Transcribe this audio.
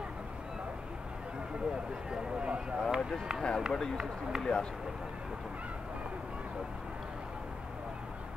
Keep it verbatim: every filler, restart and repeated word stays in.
ইউটিউবে অ্যাড্রেস কি? জাস্ট হ্যাঁ, Alberta you sixteen দিলে আসার কথা প্রথম। সার্চ।